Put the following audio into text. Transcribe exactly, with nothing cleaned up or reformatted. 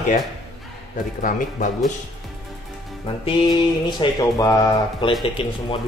Ya, dari keramik bagus. Nanti ini saya coba keletekin semua dulu.